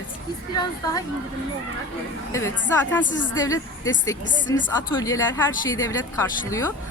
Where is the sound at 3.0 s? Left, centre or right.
Left.